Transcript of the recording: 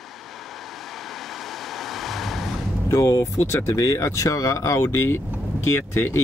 Då fortsätter vi att köra Audi GTI.